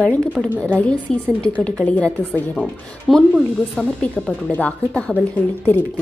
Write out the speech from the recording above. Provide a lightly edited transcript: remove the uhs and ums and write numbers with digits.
வழங்கப்படும் ரயில் சீசன் டிக்கெட்டுகளை ரத்து செய்யவும் முன்மொழிவு சமர்ப்பிக்கப்பட்டுள்ளதாக தகவல்கள் தெரிவிக்கின்றன.